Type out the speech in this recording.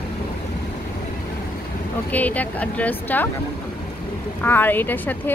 ওকে, এটা ড্রেসটা, আর এটার সাথে।